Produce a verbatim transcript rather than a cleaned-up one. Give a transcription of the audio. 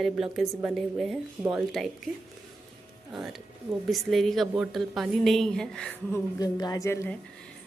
Blockage बने हुए हैं बॉल टाइप के। और वो बिस्लेरी का बोतल पानी नहीं है, वो गंगाजल है।